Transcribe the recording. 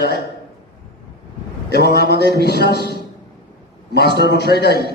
যায় এবং আমাদের বিশ্বাস মাস্টার মশাইরাই।